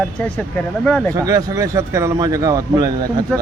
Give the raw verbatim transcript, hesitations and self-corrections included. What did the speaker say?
शेतकऱ्याला मिळाले का? सगळ्या सगळ्या शेतकऱ्याला माझ्या गावात मिळालेला आहे. तुमचं.